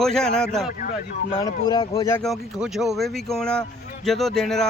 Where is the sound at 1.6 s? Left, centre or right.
Centre.